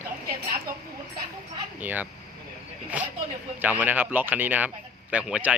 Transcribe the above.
27320ดันทุกคัน นี่ครับ จำไว้นะครับ ล็อกคันนี้นะครับ แต่หัวใจ